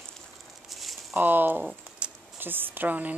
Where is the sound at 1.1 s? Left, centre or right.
Right.